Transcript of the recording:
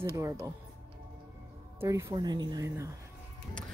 Adorable. $34.99 though.